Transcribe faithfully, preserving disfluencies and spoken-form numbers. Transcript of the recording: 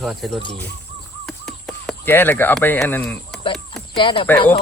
ทอดใช้รสดี แกะแล้วก็เอาไปอันนั้น แกะ ไปอบ.